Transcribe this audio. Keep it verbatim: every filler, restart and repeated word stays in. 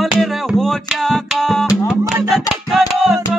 रे हो जागा, मदद करो।